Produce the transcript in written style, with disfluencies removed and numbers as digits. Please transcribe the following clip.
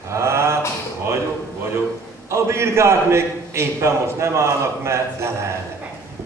Hát, vagyok, vagyok. A birkák még éppen most nem állnak, mert felelnek.